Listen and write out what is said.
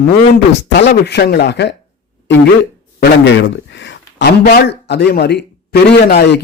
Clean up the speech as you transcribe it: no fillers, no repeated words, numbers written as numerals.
3 ஸ்தல விருட்சங்களாக இங்கு விளங்குகிறது. அம்பாள் அதே மாதிரி பெரிய நாயகி.